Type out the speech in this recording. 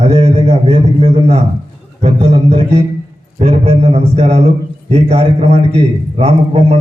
అదేవిధంగా వేదిక మీద ఉన్న పెద్దలందరికీ పేరు పేరున నమస్కారాలు. ఈ కార్యక్రమానికి రామకుప్పం.